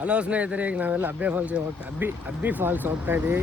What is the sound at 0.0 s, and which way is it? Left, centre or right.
Speech, centre.